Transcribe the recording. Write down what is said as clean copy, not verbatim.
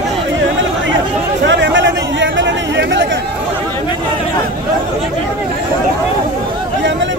साहब एमएलए नहीं, ये एमएलए नहीं, ये एमएलए का है। ये एमएलए।